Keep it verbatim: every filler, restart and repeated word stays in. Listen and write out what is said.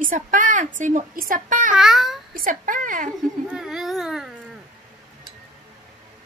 Isa pa. Say mo, isa pa. Isa pa.